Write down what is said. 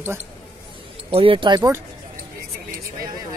और ये ट्राइपॉड?